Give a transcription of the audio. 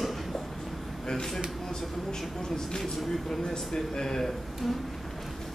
Це відбулося тому, що кожен з них зумів пронести.